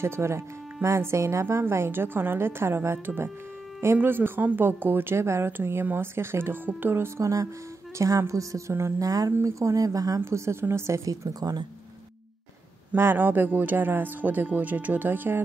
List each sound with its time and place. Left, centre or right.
0.0 s speech: right
7.2 s a woman's voice: right
9.0 s speech: right
10.2 s speech: right
11.1 s speech: right
12.9 s speech: right